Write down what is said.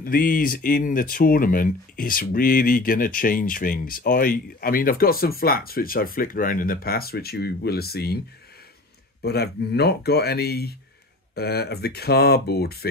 These in the tournament is really going to change things. I mean, I've got some flats which I've flicked around in the past, which you will have seen, but I've not got any of the cardboard.